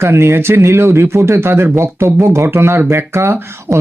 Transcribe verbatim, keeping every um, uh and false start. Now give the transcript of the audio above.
নিয়েছে, নিলেও রিপোর্টে তাদের বক্তব্য, ঘটনার ব্যাখ্যা।